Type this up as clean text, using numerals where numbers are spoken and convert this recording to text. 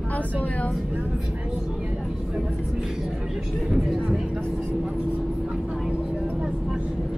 Ach so, ja.